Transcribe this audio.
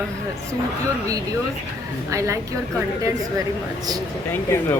Suit your videos. I like your contents very much. Thank you so.